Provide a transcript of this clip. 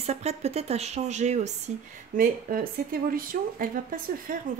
S'apprête peut-être à changer aussi. Mais cette évolution, elle ne va pas se faire, on